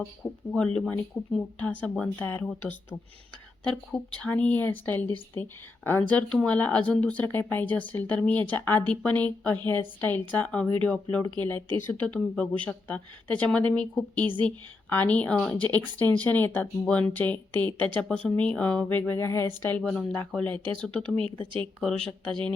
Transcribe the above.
खूप व्हॉल्यूम आणि खूप मोठा असा बन तयार होत असतो. तर खूप छान ही हेअरस्टाईल दिसते. जर तुम्हाला अजून दुसरं काही पाहिजे असेल तर मी याच्या आधी पण एक हेअरस्टाईलचा व्हिडिओ अपलोड केला आहे, ते सुद्धा तुम्ही बघू शकता. त्याच्यामध्ये मी खूप इझी आणि जे एक्सटेन्शन येतात बनचे ते त्याच्यापासून मी वेगवेगळ्या हेअरस्टाईल बनवून दाखवल्या आहे, ते सुद्धा तुम्ही एकदा चेक करू शकता. जेणे.